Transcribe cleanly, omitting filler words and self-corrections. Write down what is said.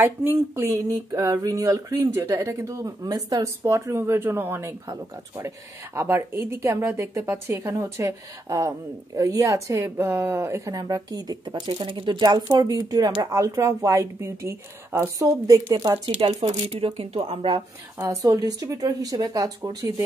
Whitening clinic renewal cream যেটা, এটা কিন্তু মেস্তার স্পট রিমুভের জন্য অনেক ভালো কাজ করে। আবার এইদিকে আমরা দেখতে পাচ্ছি এখানে হচ্ছে ইয়ে আছে, এখানে আমরা কি দেখতে পাচ্ছি, এখানে কিন্তু ডালফর বিউটির আমরা ultra white beauty soap দেখতে পাচ্ছি। ডালফর বিউটিরও কিন্তু আমরা সোল ডিস্ট্রিবিউটর হিসেবে কাজ করছি।